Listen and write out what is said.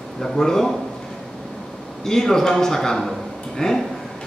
¿De acuerdo? Y los vamos sacando, ¿eh?